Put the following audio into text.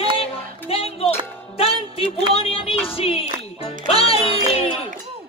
Tengo tanti buoni amici. Vai!